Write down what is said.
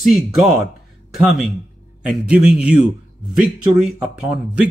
See God coming and giving you victory upon victory.